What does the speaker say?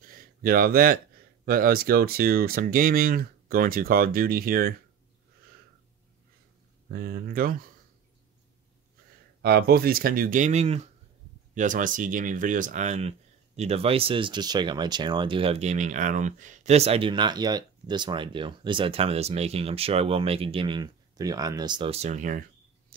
Get out of that. Let us go to some gaming. Go into Call of Duty here. And go. Both of these can do gaming. If you guys want to see gaming videos on the devices, just check out my channel. I do have gaming on them. This I do not yet. This one I do. At least at the time of this making. I'm sure I will make a gaming video on this though soon here.